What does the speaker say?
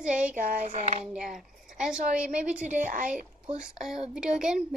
Today, guys, and yeah, I'm sorry, maybe today I post a video again.